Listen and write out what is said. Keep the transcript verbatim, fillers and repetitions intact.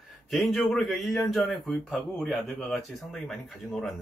개인적으로 이거 일 년 전에 구입하고 우리 아들과 같이 상당히 많이 가지고 놀았는데.